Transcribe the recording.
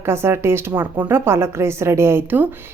ಕಸ ಟೇಸ್ಟ್ ಮಾಡ್ಕೊಂಡ್ರೆ ಪಾಲಕ್ rice ready ಆಯಿತು.